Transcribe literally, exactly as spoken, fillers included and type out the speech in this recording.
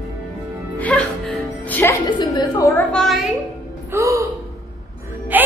Jen, isn't this horrifying?